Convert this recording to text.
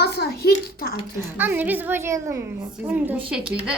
Masa hiç tartışmasız. Anne, biz boyayalım mı? Siz bu şekilde.